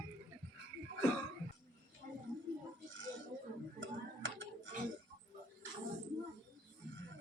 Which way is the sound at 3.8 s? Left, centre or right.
Right.